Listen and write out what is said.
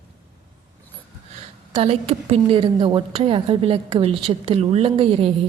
தலைக்குப் பின்னிருந்த ஒற்றை அகல்விளக்கு வெளிச்சத்தில் உள்ளங்கை ரேகைகள்.